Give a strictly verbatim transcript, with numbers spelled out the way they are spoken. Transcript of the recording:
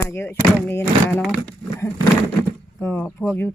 เยอะช่วงนี้นะคะเนาะ ก็พวกยู